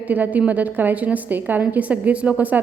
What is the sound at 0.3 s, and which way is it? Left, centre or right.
A woman's voice, centre.